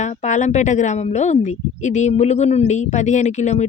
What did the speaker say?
పాలంపేట గ్రామంలో ఉంది. ఇది ములుగు నుండి 15 కిలోమీటర్లు.